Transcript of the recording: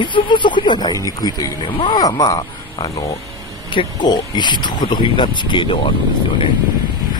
水不足にはなりにくいというね、まあまあ、結構いいとこ取りな地形ではあるんですよね。